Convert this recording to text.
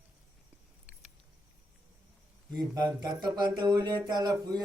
ఈ దత్తపంత పోలే అలా.